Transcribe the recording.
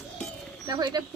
দেখো এটা।